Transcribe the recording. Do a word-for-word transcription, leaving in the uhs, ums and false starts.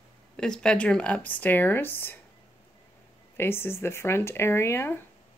This bedroom upstairs faces the front area.